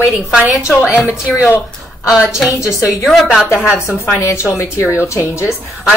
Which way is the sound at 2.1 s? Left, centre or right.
Centre.